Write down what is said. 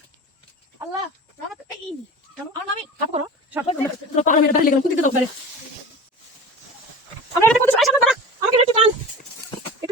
আল্লাহ, এই আমার মামি। সাপ করো, সাপ করো। তোরা পাড়া মেরে বাইরে গেলাম, কোন দিকে যাও বাইরে? আমরা এটা কোথায়? সামনে দাঁড়া, আমাকে একটু টান।